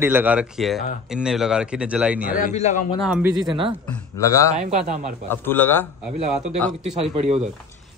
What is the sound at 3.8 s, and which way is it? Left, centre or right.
Speech, centre.